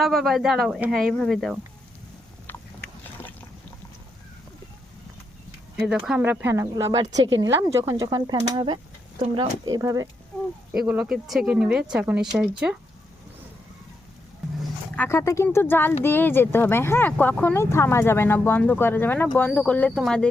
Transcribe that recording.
বাবা দাঁড়াও, হ্যাঁ এইভাবে দাও। এই দেখো আমরা ফেনাগুলো আবার ছেঁকে নিলাম। যখন যখন ফেনা হবে তোমরা এভাবে এগুলোকে ছেঁকে নিবে চাকুনির সাহায্য। আখাতে কিন্তু জাল দিয়েই যেতে হবে, হ্যাঁ, কখনোই থামা যাবে না, বন্ধ করা যাবে না। বন্ধ করলে তোমাদের